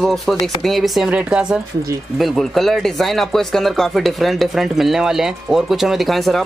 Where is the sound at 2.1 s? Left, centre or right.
Centre.